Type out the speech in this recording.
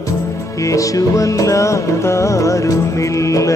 യേശുവല്ലാതാരുമില്ല.